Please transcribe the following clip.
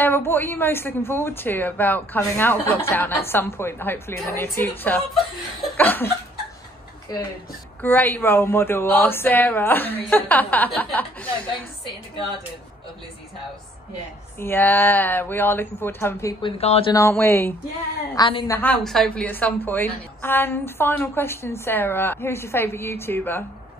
Sarah, what are you most looking forward to about coming out of lockdown at some point, hopefully in the near future? Good. Great role model, our Sarah. Sorry, yeah. No, going to sit in the garden of Lizzie's house. Yes. Yeah, we are looking forward to having people in the garden, aren't we? Yeah. And in the house, hopefully at some point. And final question, Sarah, who's your favourite YouTuber?